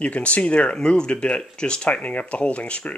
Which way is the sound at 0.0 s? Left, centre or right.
Left.